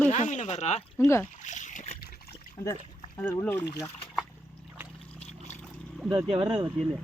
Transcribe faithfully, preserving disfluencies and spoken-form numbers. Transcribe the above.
மீனை வர்றா. எங்க? அந்த அந்த உள்ள ஓடிச்சுடா. இந்த வத்தியா வர்றது வத்தியா இல்லையா?